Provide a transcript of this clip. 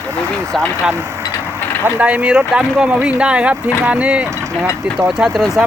วันนี้วิ่ง 3 คัน ท่านใดมีรถดำก็มาวิ่งได้ครับ ทีมงานนี้นะครับ ติดต่อชาติเจริญทรัพย์